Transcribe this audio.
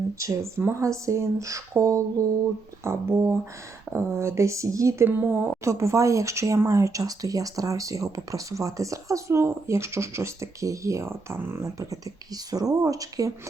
чи в магазин, в школу, або десь їдемо. То буває, якщо я маю час, то я стараюся його попрасувати зразу. Якщо щось таке є, там, наприклад, якісь сорочки.